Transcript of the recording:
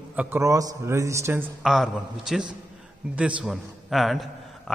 Across resistance R1, which is this one, and